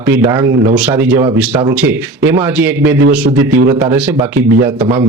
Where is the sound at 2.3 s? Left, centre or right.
Centre.